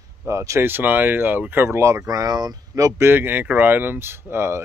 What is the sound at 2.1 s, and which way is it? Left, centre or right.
Speech, right.